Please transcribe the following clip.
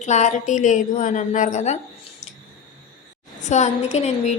Clarity లేదు అని అన్నారు కదా, సో అందుకే నేను వీడియో.